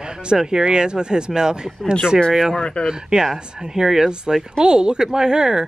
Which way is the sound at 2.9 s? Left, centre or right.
Centre.